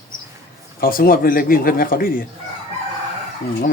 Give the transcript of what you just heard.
เขาสงวดเป็นเลขวิ่งเพิ่นไหมเขาดีดี